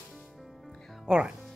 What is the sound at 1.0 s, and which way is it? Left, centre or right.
Speech, centre.